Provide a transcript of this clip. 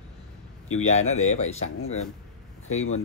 Chiều dài nó để vậy sẵn rồi, khi mình.